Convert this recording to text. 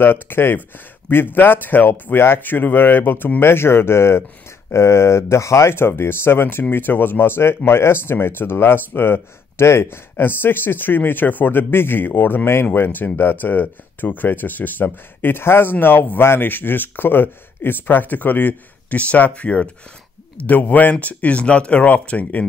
That cave. With that help, we actually were able to measure the height of this. 17 meter was my estimate to the last day, and 63 meter for the Bighi, or the main vent in that two crater system. It has now vanished. It's practically disappeared. The vent is not erupting in